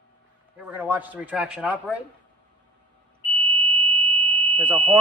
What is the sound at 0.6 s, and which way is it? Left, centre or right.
A man's voice, centre.